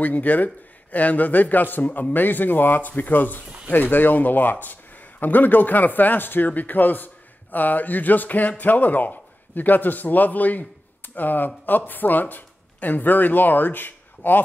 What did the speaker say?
We can get it. And they've got some amazing lots because, hey, they own the lots. I'm going to go kind of fast here because you just can't tell it all. You got this lovely up front and very large off.